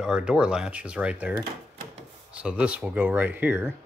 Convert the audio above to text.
Our door latch is right there. So this will go right here.